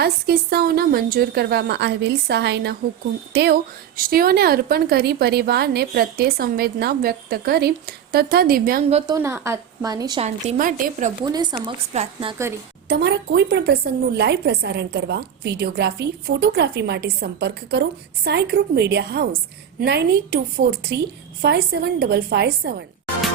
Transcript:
ખાસ કિસ્સાઓના મંજૂર કરવામાં આવેલ સહાયના હુકુમ તેઓ શ્રીઓને અર્પણ કરી પરિવારને પ્રત્યે સંવેદના વ્યક્ત કરી તથા દિવ્યંગતોના આત્માની શાંતિ માટે પ્રભુને સમક્ષ પ્રાર્થના કરી. તમારા કોઈ પણ પ્રસંગનું લાઈવ પ્રસારણ કરવા, વિડીયોગ્રાફી, ફોટોગ્રાફી માટે સંપર્ક કરો સાઈ group media house, 9824357557.